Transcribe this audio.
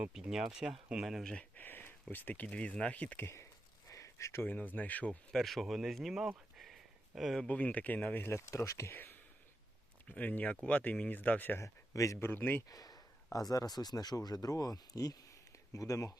Піднявся. У мене вже ось такі дві знахідки. Щойно знайшов. Першого не знімав, бо він такий на вигляд трошки ніякуватий, мені здався весь брудний. А зараз ось знайшов вже другого і будемо.